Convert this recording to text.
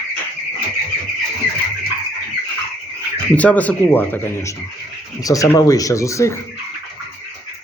Ну, ця високувата, звісно. Це сама вища з усіх.